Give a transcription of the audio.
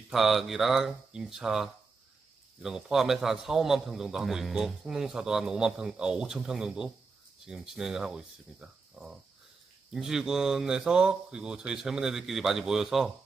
위탁이랑 임차 이런 거 포함해서 한 4, 5만 평 정도 하고 있고 콩농사도 한 5만 평, 5천 평 정도 지금 진행을 하고 있습니다. 임실군에서 그리고 저희 젊은 애들끼리 많이 모여서.